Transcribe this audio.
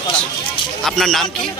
আপনার নাম কি?